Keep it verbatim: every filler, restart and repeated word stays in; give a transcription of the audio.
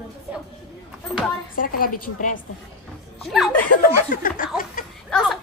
Seu. Vambora. Será que a Gabi te empresta? Não, lógico que não. Nossa.